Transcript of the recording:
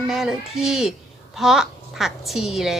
แน่เลยที่เพาะผักชีแล้